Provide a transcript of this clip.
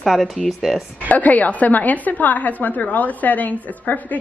Excited to use this. Okay, y'all, so my Instant Pot has went through all its settings. It's perfectly